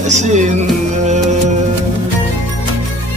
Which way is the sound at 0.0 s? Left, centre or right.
Centre.